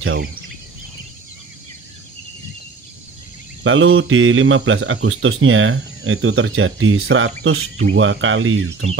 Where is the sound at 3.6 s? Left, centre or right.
Right.